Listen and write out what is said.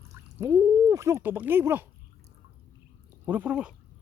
โอ้ พี่น้อง ตัวบักใหญ่พุ้นเนาะ พุ้นเนาะ พุ้นเนาะ